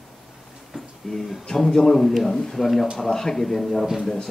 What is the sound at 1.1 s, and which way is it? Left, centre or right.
Speech, centre.